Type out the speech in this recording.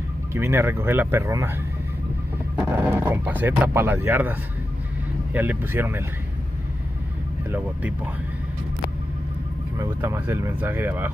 Aquí vine a recoger la perrona, el compaceta para las yardas. Ya le pusieron el logotipo. Que me gusta más el mensaje de abajo.